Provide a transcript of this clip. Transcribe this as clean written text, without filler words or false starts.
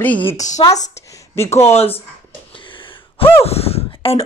Yi-trust because whew, and.